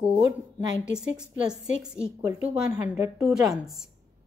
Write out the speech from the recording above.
Scored 96 plus 6 equal to 102 runs.